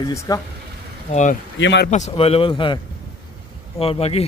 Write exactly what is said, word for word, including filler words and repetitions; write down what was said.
इसका, और ये हमारे पास अवेलेबल है। और बाकी।